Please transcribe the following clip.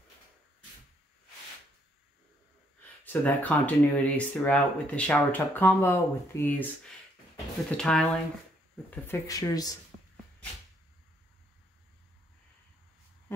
So that continuity is throughout with the shower tub combo, with these, with the tiling, with the fixtures.